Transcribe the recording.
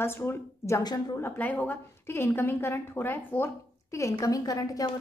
First rule junction rule apply होगा, ठीक है। इनकमिंग करंट हो रहा है 4, ठीक है, इनकमिंग करंट क्या हो